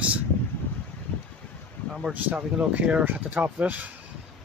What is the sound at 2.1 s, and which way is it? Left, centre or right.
Speech, right.